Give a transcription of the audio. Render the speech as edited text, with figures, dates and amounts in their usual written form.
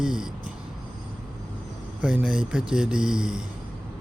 ภายในพระเจดีย์